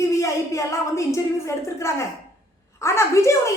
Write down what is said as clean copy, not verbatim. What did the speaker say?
VVIP எல்லாம் வந்து interviews எடுத்திருக்கிறாங்க. ஆனால் விஜயோட